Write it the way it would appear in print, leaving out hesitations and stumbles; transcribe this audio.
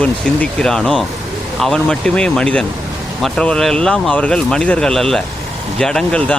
சிந்திக்கிறானோ அவன் மட்டுமே மனிதன். மற்றவர்களெல்லாம் அவர்கள் மனிதர்கள் அல்ல, ஜடங்கள் தான்.